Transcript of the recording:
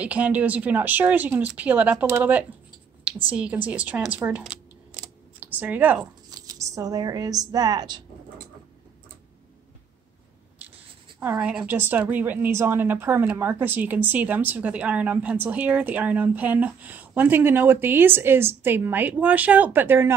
What you can do is, if you're not sure, is you can just peel it up a little bit and see, you can see it's transferred. So there you go. So there is that. All right, I've just rewritten these on in a permanent marker so you can see them. So we've got the iron-on pencil here, the iron-on pen. One thing to know with these is they might wash out, but they're not.